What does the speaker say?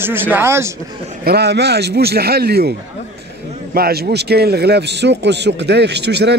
جوج نعاج راه ما عجبوش الحال اليوم، ما عجبوش، كاين الغلا في السوق والسوق دايخ. شتو شرا.